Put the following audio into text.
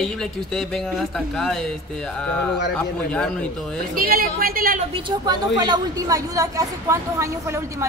Increíble que ustedes vengan hasta acá a apoyarnos y todo eso. Dígale, cuéntele a los bichos cuándo fue la última ayuda, hace cuántos años fue la última